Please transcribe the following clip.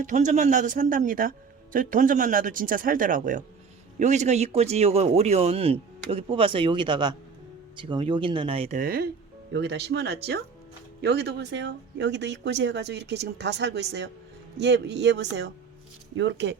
던져만 놔도 산답니다. 저 던져만 놔도 진짜 살더라고요. 여기 지금 잇꽂이 요거 오리온 여기 뽑아서 여기다가 지금 여기 있는 아이들 여기다 심어놨죠? 여기도 보세요. 여기도 잇꽂이 해가지고 이렇게 지금 다 살고 있어요. 얘 보세요. 요렇게.